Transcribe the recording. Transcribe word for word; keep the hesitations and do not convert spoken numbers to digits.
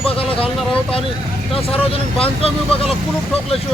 विभागाला घालणार आहोत आणि त्या सार्वजनिक बांधकाम विभागाला कुलूप ठोकल्याशिवाय.